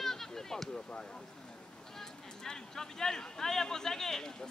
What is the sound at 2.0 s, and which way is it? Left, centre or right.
Speech, centre.